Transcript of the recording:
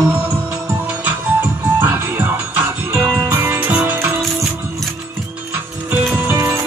Avion, avion.